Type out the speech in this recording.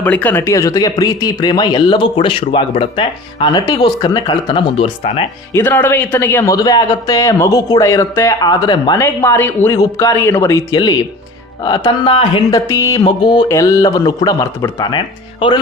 ಬಳಿಕ ನಟಿಯ ಜೊತೆಗೆ ಪ್ರೀತಿ ಪ್ರೇಮ ಎಲ್ಲವೂ ಕೂಡ ಶುರುವಾಗಿಬಿಡುತ್ತೆ. ಆ ನಟಿಗೋಸ್ಕರನೇ ಕಳ್ಳತನ ಮುಂದುವರಿಸ್ತಾನೆ. ಇದರ ನಡುವೆ ಈತನಿಗೆ ಮದುವೆ ಆಗುತ್ತೆ, ಮಗು ಕೂಡ ಇರುತ್ತೆ. ಆದರೆ ಮನೆಗೆ ಮಾರಿ ಊರಿಗೆ ಉಪಕಾರಿ ಎನ್ನುವ ರೀತಿಯಲ್ಲಿ ತನ್ನ ಹೆಂಡತಿ ಮಗು ಎಲ್ಲವನ್ನು ಕೂಡ ಮರೆತು ಬಿಡ್ತಾನೆ. ಅವರೆಲ್ಲ.